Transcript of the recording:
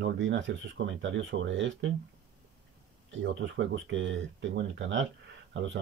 No olviden hacer sus comentarios sobre este y otros juegos que tengo en el canal. A los